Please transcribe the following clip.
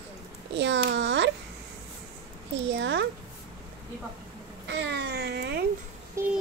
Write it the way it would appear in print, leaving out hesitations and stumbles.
Here, here and.